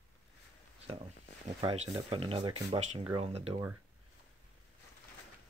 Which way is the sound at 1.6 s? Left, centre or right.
Right.